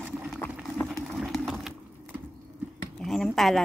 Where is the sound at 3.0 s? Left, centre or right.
Centre.